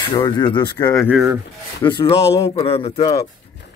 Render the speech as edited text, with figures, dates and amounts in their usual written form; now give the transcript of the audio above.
Showed you this guy here. This is all open on the top.